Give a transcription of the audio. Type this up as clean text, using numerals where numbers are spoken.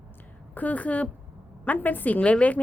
คือมันเป็นสิ่งเล็กๆ